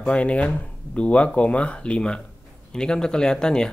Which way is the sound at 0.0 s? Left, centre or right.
Centre.